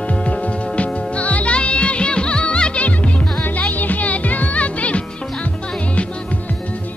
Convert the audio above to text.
አላየህ የሆዴን አላየህ የልቤን ካባዬ ማሰቤን።